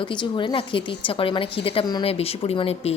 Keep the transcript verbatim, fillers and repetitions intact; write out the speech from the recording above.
কিছু হলে না খেতে ইচ্ছা করে, মানে খিদেটা মনে হয় বেশি পরিমাণে পেয়ে।